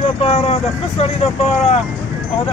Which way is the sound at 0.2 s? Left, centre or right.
Left.